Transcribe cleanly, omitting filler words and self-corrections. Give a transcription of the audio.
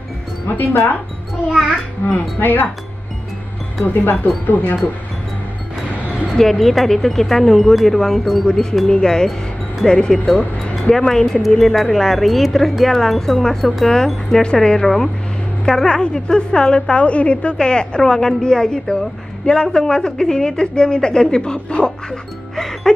Mau timbang? Iya. Naiklah. Tuh timbang tuh, tuh yang tuh. Jadi tadi tuh kita nunggu di ruang tunggu di sini guys. Dari situ dia main sendiri lari-lari, terus dia langsung masuk ke nursery room. Karena Aidi tuh selalu tahu ini tuh kayak ruangan dia gitu. Dia langsung masuk ke sini terus dia minta ganti popok.